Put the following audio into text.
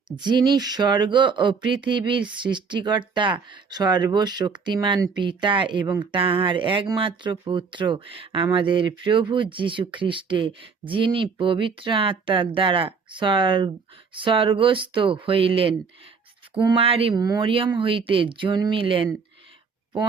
যিনি স্বর্গ ও পৃথিবীর সৃষ্টিকর্তা, সর্বশক্তিমান পিতা এবং তাহার একমাত্র পুত্র আমাদের প্রভু যীশু খ্রিস্টে, যিনি পবিত্র আত্মার দ্বারা স্বর্গস্থ হইলেন, কুমারী মরিয়ম হইতে জন্মিলেন।